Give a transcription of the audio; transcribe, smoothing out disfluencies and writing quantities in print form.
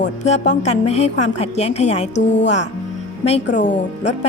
ธเพื่อป้องกันไม่ให้ความขัดแย้งขยายตัว ไม่โกรธลดปั